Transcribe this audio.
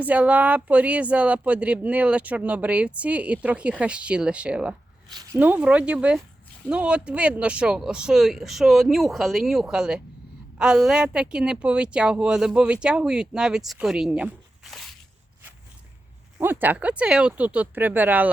Взяла, порізала, подрібнила чорнобривці і трохи хащі лишила. Ну, вроді би, ну от видно, що нюхали, нюхали. Але так і не повитягували, бо витягують навіть з корінням. Отак, оце я отут от прибирала.